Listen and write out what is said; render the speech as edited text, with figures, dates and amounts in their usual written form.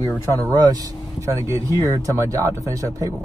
We were trying to rush, trying to get here to my job to finish up paperwork.